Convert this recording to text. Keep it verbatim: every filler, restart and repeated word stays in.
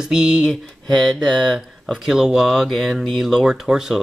The head uh, of Kilowog and the lower torso.